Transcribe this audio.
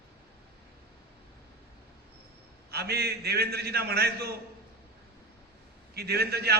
आम्ही देवेंद्रजींना म्हणायचो की देवेंद्रजी.